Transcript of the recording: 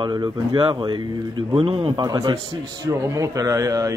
L'Open du Havre, il y a eu de beaux noms par le passé. Si on remonte à